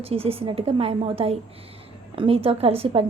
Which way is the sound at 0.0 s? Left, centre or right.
Right.